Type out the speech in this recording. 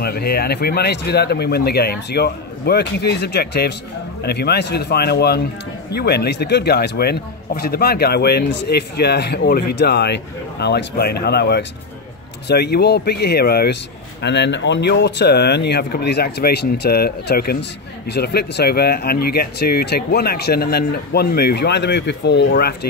Over here, and if we manage to do that, then we win the game. So you're working through these objectives, and if you manage to do the final one, you win. At least the good guys win. Obviously the bad guy wins if all of you die. I'll explain how that works. So you all pick your heroes, and then on your turn you have a couple of these activation tokens. You sort of flip this over and you get to take one action and then one move. You either move before or after.